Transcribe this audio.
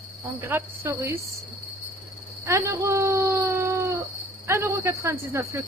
En grappe cerise. 1 euro, 1,99 € le.